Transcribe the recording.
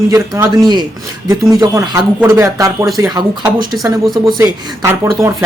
নিজের কাঁধ নিয়ে, যে তুমি যখন হাগু করবে আর তারপরে সেই হাগু খাবো স্টেশনে বসে বসে, তারপরে তোমার।